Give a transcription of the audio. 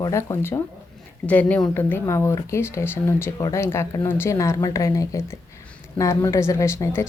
కూడా కొంచెం జర్నీ ఉంటుంది మా ఊరికి స్టేషన్ నుంచి కూడా. ఇంకా అక్కడ నుంచి నార్మల్ ట్రైన్ అయితే, నార్మల్ రిజర్వేషన్ అయితే.